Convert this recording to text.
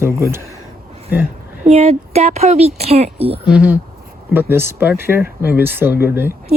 So good. Yeah. Yeah, that part we can't eat. But this part here, maybe it's still good, eh?